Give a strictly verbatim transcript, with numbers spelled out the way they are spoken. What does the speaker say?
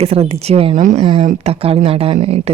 ശ്രദ്ധിച്ച് വേണം തക്കാളി നടാനായിട്ട്.